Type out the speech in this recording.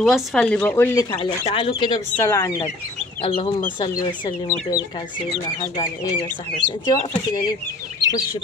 الوصفة اللي بقول لك عليها. تعالوا كده بالصلاة على النبي، اللهم صل وسلم وبارك على سيدنا محمد وعلى اله وصحبه وسلم. انت واقفة كده ليه؟ خشي.